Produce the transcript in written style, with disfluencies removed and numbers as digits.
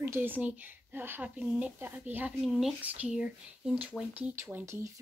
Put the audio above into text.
Disney that'll be happening next year in 2023.